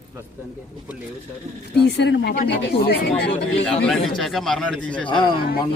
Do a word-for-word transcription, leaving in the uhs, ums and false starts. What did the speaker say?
ప్రస్తుతానికి అయితే ఇప్పుడు లేవు సార్. తీసారండి మాకు. కంప్లైంట్ ఇచ్చాక మర్నాడు తీసేశారు. మొన్న.